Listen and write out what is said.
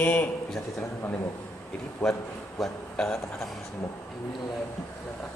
Bisa dijelaskan, Mas Nemo. Ini buat tempat apa, Mas Nemo? Ini lab.